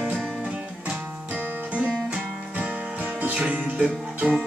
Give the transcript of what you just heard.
The three little